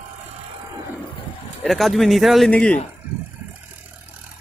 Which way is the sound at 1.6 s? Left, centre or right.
Centre.